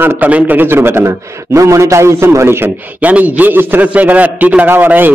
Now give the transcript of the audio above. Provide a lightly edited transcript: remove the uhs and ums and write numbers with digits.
Comment करके जरूर बताना। No monetization violation, यानी ये इस तरह से अगर टिक लगा हुआ रहे।